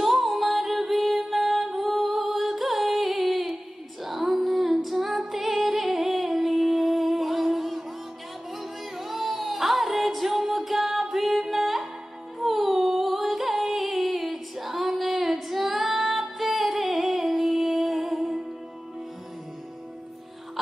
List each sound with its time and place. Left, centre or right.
0.0 s music: centre
4.0 s female singing: centre
8.9 s music: centre
15.0 s female singing: centre
16.7 s music: centre